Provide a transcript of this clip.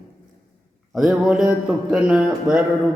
അതേപോലെ തൊട്ടന്നെ വേറൊരു.